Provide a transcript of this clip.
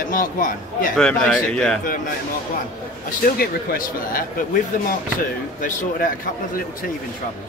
Mark 1, yeah. Verminator, yeah. Verminator Mark 1. I still get requests for that, but with the Mark 2, they've sorted out a couple of the little teething troubles.